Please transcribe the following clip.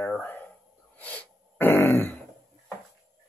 There.